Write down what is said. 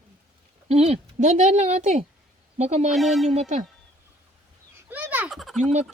Dahan-dahan lang, ate. Baka maanuhan yung mata. Yung mata.